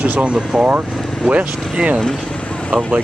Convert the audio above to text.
Is on the far west end of Lake.